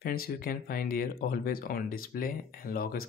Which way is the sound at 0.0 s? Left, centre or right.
Left.